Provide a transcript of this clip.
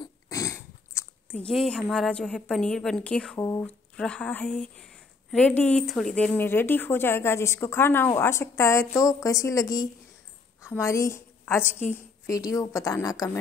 तो ये हमारा जो है पनीर बनके हो रहा है रेडी, थोड़ी देर में रेडी हो जाएगा। जिसको खाना हो आ सकता है। तो कैसी लगी हमारी आज की वीडियो बताना कमेंट।